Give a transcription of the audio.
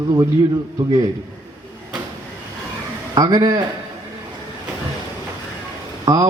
വലിയൊരു തുകയായിരുന്നു. അങ്ങനെ ആ